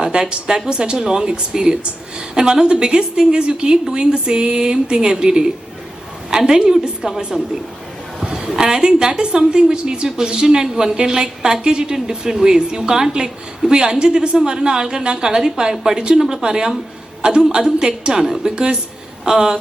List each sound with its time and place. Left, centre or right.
0.0 s a woman's voice: right
8.2 s a woman's voice: centre